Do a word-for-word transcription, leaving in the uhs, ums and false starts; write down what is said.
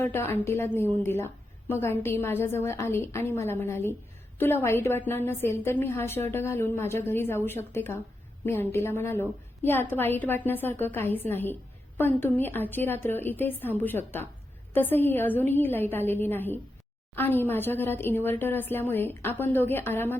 आंटीला नेऊन दिला. मग आंटी माझ्याजवळ आली आणि मला म्हणाली, तुला वाईट वाटणार नसेल तर मी हा शर्ट घालून माझ्या घरी जाऊ शकते का? मी आंटीला म्हणालो, यात वाईट वाटण्यासारखं काहीच नाही, पण तुम्ही आजची रात्र इथेच थांबू शकता. तसंही अजूनही लाईट आलेली नाही आणि माझ्या घरात इन्व्हर्टर असल्यामुळे आपण दोघे आरामात.